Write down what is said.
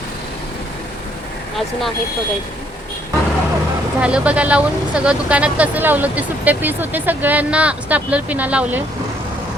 अजून आहेत बघायचे. झालं बघा लावून सगळं. दुकानात कसं लावलं ते, सुट्टे पीस होते, सगळ्यांना स्टापलर पिना लावले.